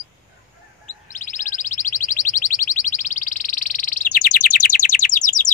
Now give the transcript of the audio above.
(no speech)